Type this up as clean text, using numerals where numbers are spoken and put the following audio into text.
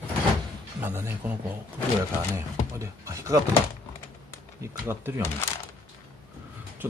まだね、この子、不良やからね。おいで。あ、引っかかったか。引っかかってるよね。ちょっ